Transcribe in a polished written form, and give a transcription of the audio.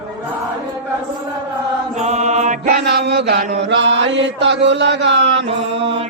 ఘనముగను రాయి తగులగాను.